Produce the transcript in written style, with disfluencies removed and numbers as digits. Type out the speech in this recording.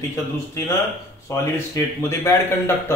दृष्टीनं solid स्टेटमध्ये bad conductor.